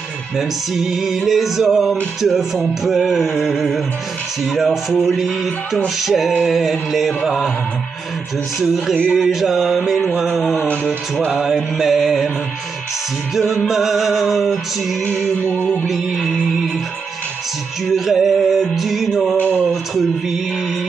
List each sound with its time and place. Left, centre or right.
0.4 s music: centre
8.5 s music: centre
13.3 s music: centre
15.5 s music: left
15.9 s music: centre
17.9 s music: centre